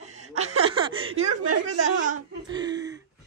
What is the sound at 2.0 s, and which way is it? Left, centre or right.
Speech, centre.